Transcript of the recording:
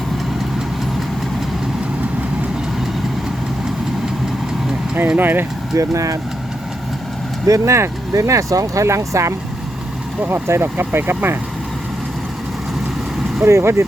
ให้หน่อยเลยเดือนหน้า เดินหน้า เดินหน้าสองถอยหลังสาม ก็หอดใจดอกกลับไปกลับมา พอดีพอดี